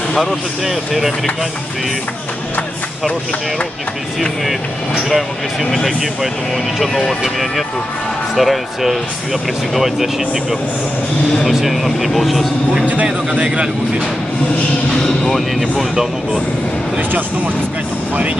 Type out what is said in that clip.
Хороший тренер, североамериканец, и хорошие тренировки, интенсивные, играем агрессивный хоккей, поэтому ничего нового для меня нету. Стараемся всегда прессинговать защитников, но сегодня немножко не получилось. Помните до этого, когда играли в Уфе? О, не помню, давно было. Ну и сейчас что можете сказать о Уфа-арене?